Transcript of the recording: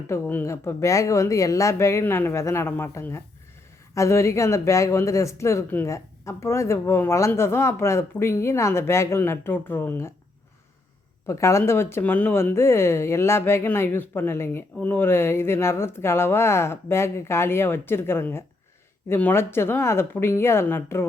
நட்டுக்குவோங்க. இப்போ பேகு வந்து எல்லா பேக்கையும் நான் விதை நட மாட்டேங்க. அது வரைக்கும் அந்த பேக் வந்து ரெஸ்ட்டில் இருக்குங்க. அப்புறம் இது வளர்ந்ததும் அப்புறம் அதை பிடுங்கி நான் அந்த பேக்கில் நட்டு விட்ருவேங்க. இப்போ கலந்து வச்ச மண் வந்து எல்லா பேக்கையும் நான் யூஸ் பண்ணலைங்க. இன்னும் ஒரு இது நடுறதுக்கு அளவாக பேக்கு காலியாக வச்சுருக்குறேங்க. இது முளைச்சதும் அதை பிடுங்கி அதில் நட்டுருவோம்.